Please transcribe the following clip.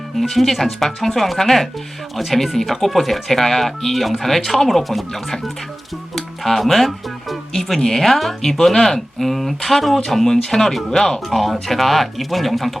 심지잔치밥 청소 영상은 재밌으니까 꼭 보세요. 제가 이 영상을 처음으로 본 영상입니다. 다음은 이분이에요. 이분은 타로 전문 채널이고요. 제가 이분 영상.